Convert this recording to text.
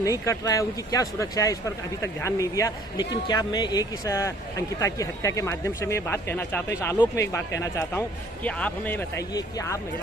नहीं कट रहा है, उनकी क्या सुरक्षा है, इस पर अभी तक ध्यान नहीं दिया। लेकिन क्या मैं एक इस अंकिता की हत्या के माध्यम से मैं ये बात कहना चाहता हूँ, इस आलोक में एक बात कहना चाहता हूँ कि आप हमें बताइए कि आप महिला।